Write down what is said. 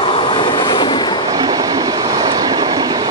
(no speech)